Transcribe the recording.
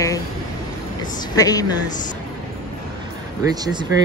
It's famous, which is very